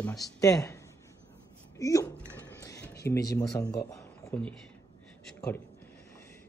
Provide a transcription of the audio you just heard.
まして、よっ、姫島さんがここにしっかり。